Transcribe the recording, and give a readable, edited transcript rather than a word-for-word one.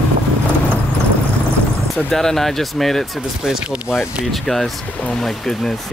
So Dad and I just made it to this place called White Beach, guys. Oh my goodness.